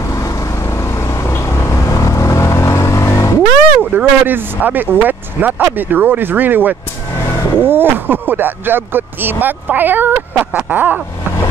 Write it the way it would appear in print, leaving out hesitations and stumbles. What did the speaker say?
Woo! The road is a bit wet. Not a bit, the road is really wet. Ooh, that Jabco T backfire.